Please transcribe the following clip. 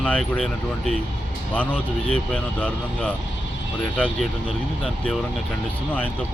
నాయకుడైనటువంటి భానోత్ విజయ్ పైన దారుణంగా మరి అటాక్ చేయడం జరిగింది. దాన్ని తీవ్రంగా ఖండిస్తున్నాం. ఆయనతో.